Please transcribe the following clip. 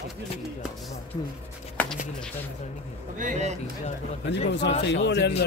हाँ जी बाबा साहब, सही हो रहा है।